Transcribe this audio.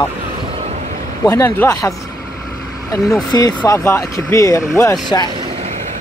وهنا نلاحظ أنه فيه فضاء كبير واسع.